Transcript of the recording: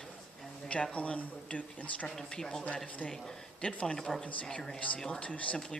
Jacqueline Duke instructed people that if they did find a broken security seal, to simply